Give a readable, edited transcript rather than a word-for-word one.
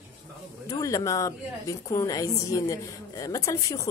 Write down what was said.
دول لما بنكون عايزين مثلا في.